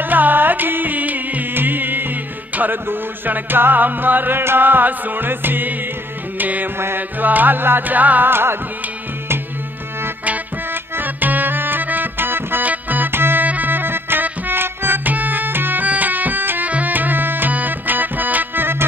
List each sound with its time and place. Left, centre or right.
0.0 s music: right
10.2 s music: right